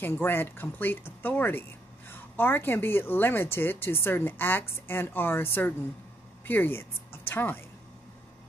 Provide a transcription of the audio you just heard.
Can grant complete authority or can be limited to certain acts and or certain periods of time.